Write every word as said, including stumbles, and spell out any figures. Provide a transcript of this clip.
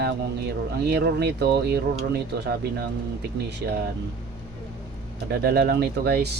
Kung error. Ang error nito, error nito, sabi ng technician. Kadadala lang nito, guys.